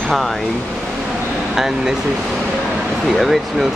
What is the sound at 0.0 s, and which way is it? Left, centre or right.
Speech, centre.